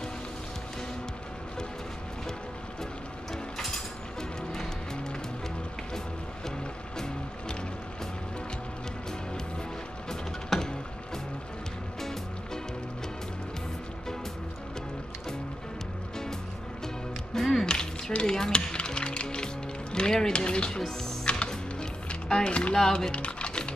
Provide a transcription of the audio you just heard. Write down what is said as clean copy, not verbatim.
It's really yummy. Very delicious. I love it.